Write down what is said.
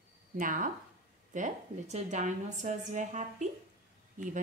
Now the little dinosaurs were happy. Even